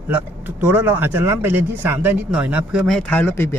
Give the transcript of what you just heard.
แล้วตัวรถเราอาจจะล้ำไปเลนที่ 3 ได้นิดหน่อยนะ เพื่อไม่ให้ท้ายรถไปเบียด